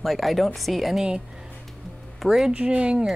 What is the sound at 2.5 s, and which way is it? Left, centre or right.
Speech, right.